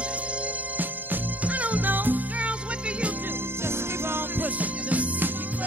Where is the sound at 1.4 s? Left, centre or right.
Right.